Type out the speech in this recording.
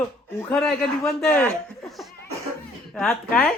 उखाणा आहे का निबंध आहे? आत काय?